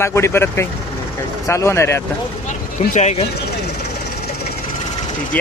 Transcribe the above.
लागवडी परत काही चालू होणार आहे आता? तुमचं आहे का? ठीक आहे.